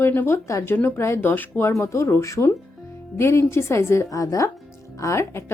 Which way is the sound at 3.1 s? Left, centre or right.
Left.